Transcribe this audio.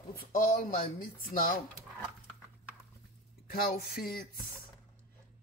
Put all my meat now. Cow feet.